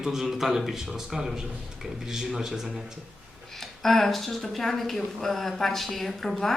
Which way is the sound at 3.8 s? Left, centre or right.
Centre.